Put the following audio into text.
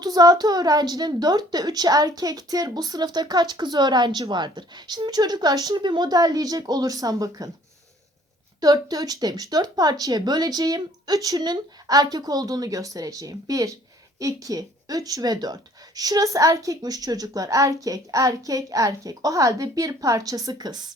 36 öğrencinin 4'te 3'ü erkektir. Bu sınıfta kaç kız öğrenci vardır? Şimdi çocuklar şunu bir modelleyecek olursam bakın. 4'te 3 demiş. 4 parçaya böleceğim. 3'ünün erkek olduğunu göstereceğim. 1, 2, 3 ve 4. Şurası erkekmiş çocuklar. Erkek, erkek, erkek. O halde bir parçası kız.